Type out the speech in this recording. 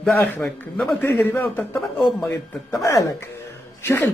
ده اخرك. إنما تهري بقى وبتاع، انت مال أمك، انت مالك؟ شاغل.